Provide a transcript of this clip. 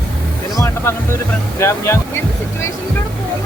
Cinema കണ്ടപ്പോൾ അങ്ങനത്തെ ഒരു ഞാൻ ഇങ്ങനത്തെ സിറ്റുവേഷനിലൂടെ പോകുന്ന.